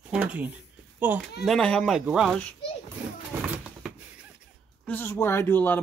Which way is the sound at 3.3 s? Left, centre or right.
Centre.